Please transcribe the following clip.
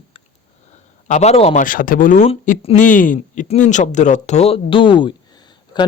আবারও আমার সাথে বলুন ইতনিন। ইতনিন শব্দের অর্থ দুই।